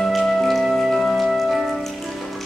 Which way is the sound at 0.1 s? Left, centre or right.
Centre.